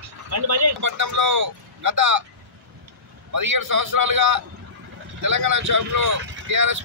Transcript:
పట్టణంలో గత 17 సంవత్సరాలుగా తెలంగాణ చౌక్లో టీఆర్ఎస్.